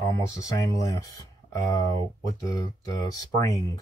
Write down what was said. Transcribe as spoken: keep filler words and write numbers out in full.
Almost the same length, uh, with the, the spring.